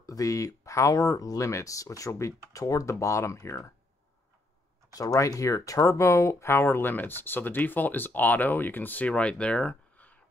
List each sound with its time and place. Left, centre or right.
0.0 s speech: left
4.9 s speech: left